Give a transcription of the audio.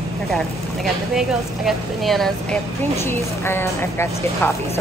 Okay, I got the bagels, I got the bananas, I got the cream cheese, and I forgot to get coffee. So